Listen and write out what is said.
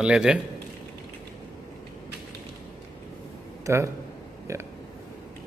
Lihat ya. Bentar. Ya.